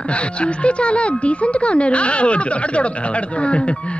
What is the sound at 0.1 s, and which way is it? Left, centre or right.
A woman's voice, left.